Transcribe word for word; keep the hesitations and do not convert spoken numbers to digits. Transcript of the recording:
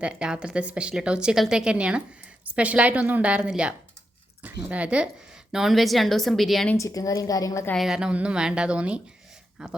രാത്രിത്തെ സ്പെഷ്യൽ കേട്ടോ. ഉച്ചക്കലത്തേക്ക് തന്നെയാണ്, സ്പെഷ്യലായിട്ടൊന്നും ഉണ്ടായിരുന്നില്ല. അതായത് നോൺ വെജ് രണ്ട് ദിവസം ബിരിയാണിയും ചിക്കൻ കറിയും കാര്യങ്ങളൊക്കെ ആയ കാരണം ഒന്നും വേണ്ട തോന്നി. അപ്പോൾ.